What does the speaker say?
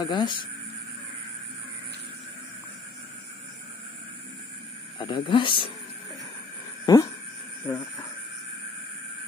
Gas? Ada gas? Hah? Ya.